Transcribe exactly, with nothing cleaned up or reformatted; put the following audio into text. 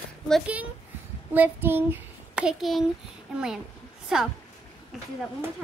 Looking, lifting, kicking, and landing. So let's do that one more time.